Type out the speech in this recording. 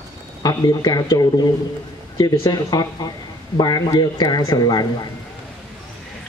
អត់មានការចូលរួម ជាពិសេសអត់បានយកការស្រឡាញ់។